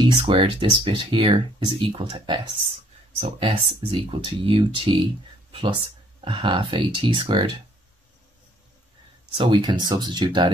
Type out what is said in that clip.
Squared, this bit here, is equal to S. So S is equal to ut plus a half at squared. So we can substitute that.